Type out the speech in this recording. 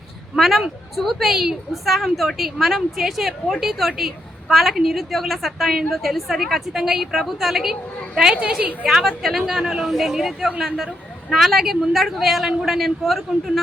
మనం చూపే ఈ ఉత్సాహంతో, మనం చేసే పోటీతోటి వాళ్ళకి నిరుద్యోగుల సత్తా ఏందో తెలుస్తుంది ఖచ్చితంగా. ఈ ప్రభుత్వాలకి దయచేసి యావత్ తెలంగాణలో ఉండే నిరుద్యోగులందరూ నాలాగే ముందడుగు వేయాలని కూడా నేను కోరుకుంటున్నాను.